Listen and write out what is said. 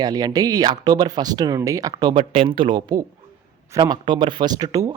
అంటే ఈ అక్టోబర్ 1 నుండి అక్టోబర్ 10 లోపు, from October 1 to